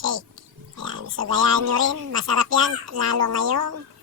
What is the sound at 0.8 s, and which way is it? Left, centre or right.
Speech, right.